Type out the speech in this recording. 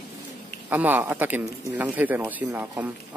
Ama a takin inlang thei ta naw sien la khawm.